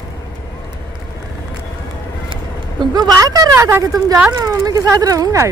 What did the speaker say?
तुमको बाय कर रहा था कि तुम जाओ, मैं मम्मी के साथ रहूंगा।